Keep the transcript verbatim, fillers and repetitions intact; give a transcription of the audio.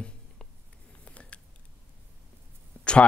Try.